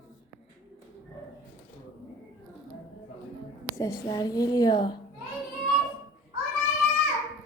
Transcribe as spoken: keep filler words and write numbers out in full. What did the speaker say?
Sesler geliyor.